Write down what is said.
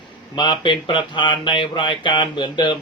มาเป็นประธานในรายการเหมือนเดิม